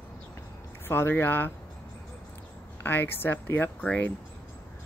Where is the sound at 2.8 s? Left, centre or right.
Left.